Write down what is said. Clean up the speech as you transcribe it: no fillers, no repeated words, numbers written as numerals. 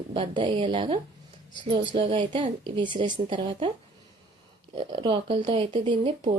బద్ద అయ్యేలాగా స్లో స్లోగా అయితే విసిరేసిన తర్వాత రోకలతో అయితే దీన్ని.